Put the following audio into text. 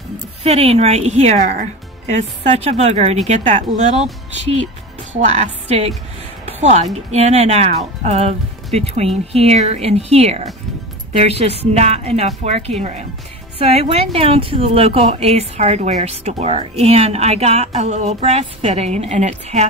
Fitting right here is such a booger to get that little cheap plastic plug in and out of between here and here. There's just not enough working room. So I went down to the local Ace Hardware store and I got a little brass fitting, and it's half